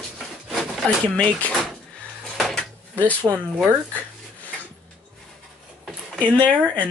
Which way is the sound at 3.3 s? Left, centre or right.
Right.